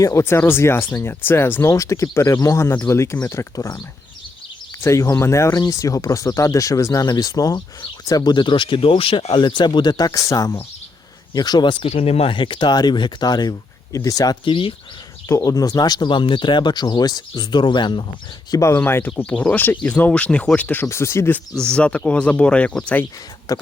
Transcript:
І оце роз'яснення. Це знову ж таки перемога над великими тракторами. Це його маневреність, його простота, дешевизна навісного. Це буде трошки довше, але це буде так само. Якщо у вас, кажу, нема гектарів, гектарів і десятків їх, то однозначно вам не треба чогось здоровенного. Хіба ви маєте купу грошей і знову ж не хочете, щоб сусіди з-за такого забора, як оцей,